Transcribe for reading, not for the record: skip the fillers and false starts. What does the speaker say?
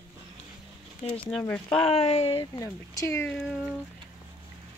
There's number 5, number 2.